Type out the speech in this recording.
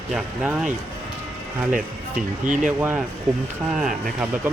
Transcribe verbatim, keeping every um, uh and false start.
อยากได้ palette สีที่เรียกว่าคุ้มค่านะครับแล้วก็